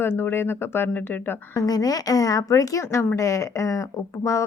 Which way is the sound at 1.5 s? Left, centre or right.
Left.